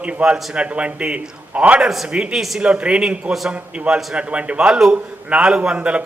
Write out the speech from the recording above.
ఇవ్వాల్సినటువంటి orders వీటీసీలో training కోసం ఇవ్వాల్సినటువంటి వాళ్ళు 400.